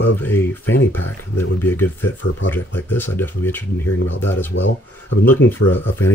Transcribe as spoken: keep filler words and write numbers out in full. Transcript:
Of a fanny pack that would be a good fit for a project like this, I'd definitely be interested in hearing about that as well. I've been looking for a, a fanny